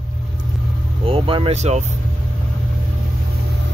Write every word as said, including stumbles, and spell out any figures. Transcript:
All by myself.